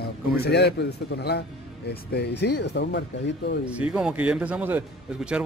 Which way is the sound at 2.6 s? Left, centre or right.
Left.